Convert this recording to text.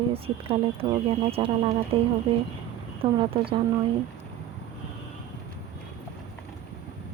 শীতকালে তো গেঁদা চারা লাগাতেই হবে, তোমরা তো জানোই।